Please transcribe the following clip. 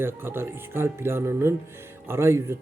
Kadar işgal planının arayüzü.